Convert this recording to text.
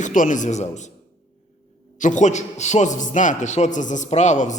Ніхто не зв'язався. Щоб хоч щось взнати, що це за справа.